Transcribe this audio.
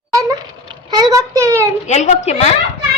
ಎಲ್ಗೋಗ್ತೀವಿ? ಎಲ್ಗೋಗ್ತೀಯಮ್ಮ?